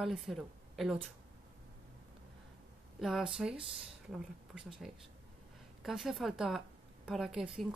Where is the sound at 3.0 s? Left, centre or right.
Centre.